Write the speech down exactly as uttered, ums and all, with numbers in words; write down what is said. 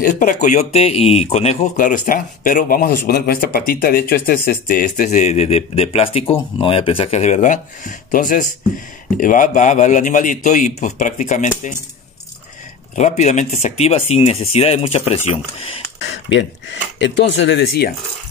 Es para coyote y conejo, claro está, pero vamos a suponer con esta patita, de hecho este es, este, este es de, de, de, de plástico, no voy a pensar que es de verdad. Entonces va, va, va el animalito y pues prácticamente rápidamente se activa sin necesidad de mucha presión. Bien, entonces les decía,